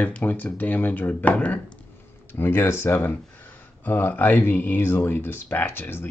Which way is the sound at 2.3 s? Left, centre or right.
Left.